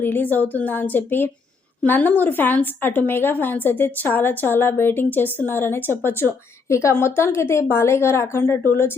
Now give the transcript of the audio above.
Release అవుతుందా అని చెప్పి నందమూరి ఫ్యాన్స్ అటు మెగా ఫ్యాన్స్ అయితే చాలా చాలా వెయిటింగ్ చేస్తున్నారనే చెప్పొచ్చు. ఇక మొత్తానికైతే బాలయ్య గారు అఖండ 2లో.